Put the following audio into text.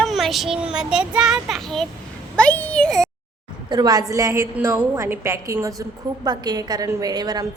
Machine मध्ये जात आहेत. बाई. तर वाजले आहेत 9 आणि पॅकिंग अजून खूप बाकी आहे, कारण वेळेवर आमचं.